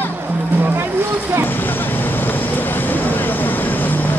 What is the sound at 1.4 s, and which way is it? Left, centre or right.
Vehicle, left.